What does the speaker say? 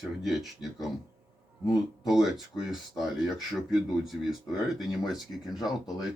Сердечником. Ну, толецької сталі, якщо підуть, звісно. Уявляєте, німецький кинжал.